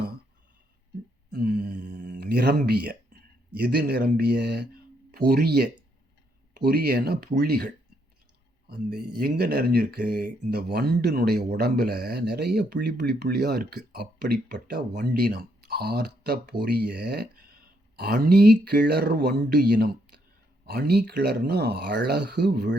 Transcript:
நிரம்பிய. எது நிரம்பிய? பொரிய. பொரியனா புள்ளிகள். அந்த எங்கே நிறைஞ்சிருக்கு? இந்த வண்டினுடைய உடம்புல நிறைய புள்ளி புள்ளி புள்ளியாக இருக்குது. அப்படிப்பட்ட வண்டினம். ஆர்த்த பொரிய அணி கிளர் வண்டு இனம். அணி கிளர்னா அழகு.